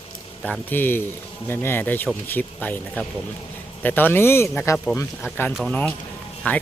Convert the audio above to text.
ตามที่แม่ๆได้ชมคลิปไปนะครับผมแต่ตอนนี้นะครับผมอาการของน้องหาย